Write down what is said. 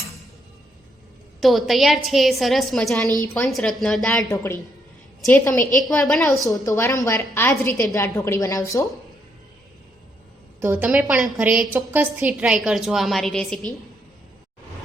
તો તૈયાર છે સરસ મજાની પંચરત્ન દાળ ઢોકળી, જે તમે એકવાર બનાવશો તો વારંવાર આ જ રીતે દાળ ઢોકળી બનાવશો. તો તમે પણ ઘરે ચોક્કસથી ટ્રાય કરજો આ મારી રેસીપી.